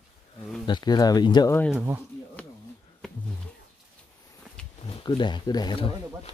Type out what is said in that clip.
Đợt kia là bị nhỡ ấy, đúng không? Cứ để thôi.